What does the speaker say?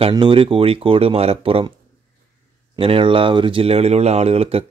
കണ്ണൂർ, കോഴിക്കോട്, മലപ്പുറം ഇങ്ങനെയുള്ള ഒരു ജില്ലകളിലുള്ള ആളുകൾക്കൊക്കെ.